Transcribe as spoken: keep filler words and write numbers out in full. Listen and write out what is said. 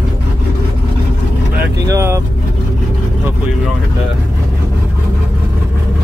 Backing up. Hopefully we don't hit the